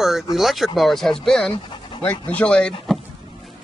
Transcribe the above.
The electric mowers has been, wait, visual aid.